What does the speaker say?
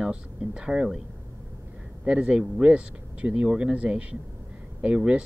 Else entirely. That is a risk to the organization, a risk.